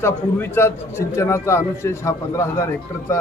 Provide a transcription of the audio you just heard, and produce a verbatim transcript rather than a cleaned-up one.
पूर्वीचाच सिंचनाचा अनुशेष हा पंधरा हजार हेक्टरचा.